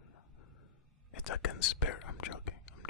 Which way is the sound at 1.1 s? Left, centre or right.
Left.